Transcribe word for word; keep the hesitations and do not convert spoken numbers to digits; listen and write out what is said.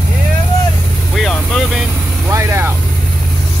Yeah, buddy. We are moving right out.